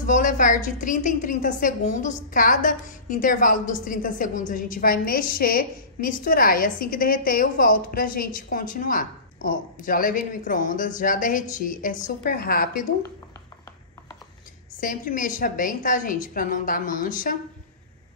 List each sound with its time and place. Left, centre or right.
0.0 s a woman's voice: left
14.8 s a woman's voice: left